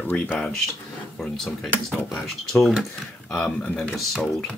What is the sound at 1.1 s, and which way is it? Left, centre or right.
Speech, centre.